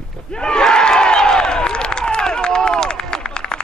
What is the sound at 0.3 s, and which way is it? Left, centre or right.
Crowd, left.